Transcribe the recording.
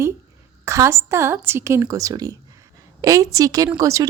খাস্তা চিকেন কচুরি। এই চিকেন কচুরি।